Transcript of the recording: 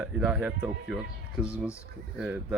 İlahiyatta okuyor. Kızımız da.